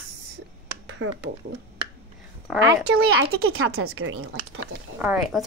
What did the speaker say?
Purple. All right. Actually, I think it counts as green. Let's put it in. All right, let's.